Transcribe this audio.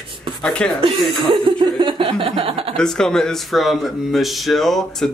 I can't concentrate. This comment is from Michelle.